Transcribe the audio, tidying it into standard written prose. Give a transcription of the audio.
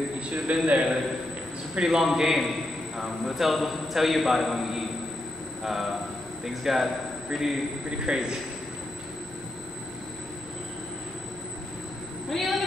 You should have been there. Like, it's a pretty long game. We'll tell you about it when we eat. Things got pretty, pretty crazy. What are you looking